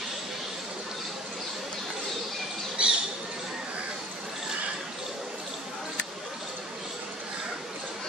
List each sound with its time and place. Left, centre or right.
2.8 s squawk: right